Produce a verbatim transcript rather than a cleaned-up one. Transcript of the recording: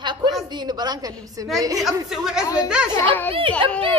Waxaa kuldiina banaanka lagu sameeyey. Naadi abti wicis daash. Abdi, abdi.